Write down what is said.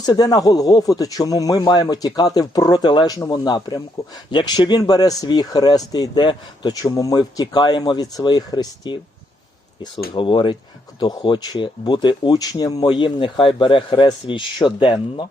Іде на Голгофу, то чому ми маємо тікати в протилежному напрямку? Якщо Він бере свій хрест і йде, то чому ми втікаємо від своїх хрестів? Ісус говорить: хто хоче бути учнем моїм, нехай бере хрест свій щоденно.